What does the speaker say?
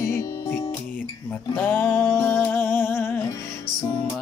Pikit mata.